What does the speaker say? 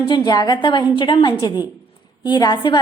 కొంచెం జాగ్రత్త వహించడం మంచిది. ఈ రాశి.